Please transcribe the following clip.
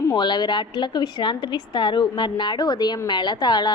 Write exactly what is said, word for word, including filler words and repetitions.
మూల విరాట్లకు విశ్రాంతినిస్తారు. మర్నాడు ఉదయం మేళతాళాలు.